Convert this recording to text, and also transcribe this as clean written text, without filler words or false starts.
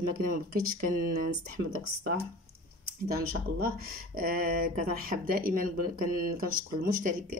الماكينة ما بقيتش كنستحمل داك الصداع. إذا ان شاء الله كنرحب دائما، كنشكر المشترك.